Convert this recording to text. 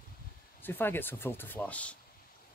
So if I get some filter floss.